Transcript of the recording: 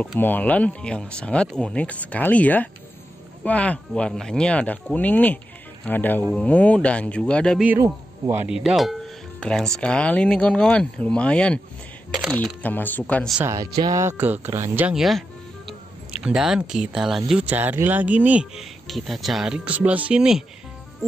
Molen yang sangat unik sekali ya. Wah, warnanya ada kuning nih, ada ungu dan juga ada biru. Wadidaw, keren sekali nih kawan-kawan, lumayan. Kita masukkan saja ke keranjang ya. Dan kita lanjut cari lagi nih. Kita cari ke sebelah sini.